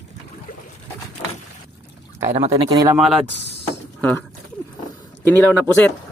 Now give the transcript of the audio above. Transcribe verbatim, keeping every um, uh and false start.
Kain naman tayo ng kinilaw, mga lods. Kinilaw na pusit.